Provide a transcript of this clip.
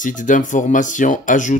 Site d'information ajoute.